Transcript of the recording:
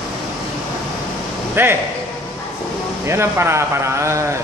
Te, yan ang para-paraan.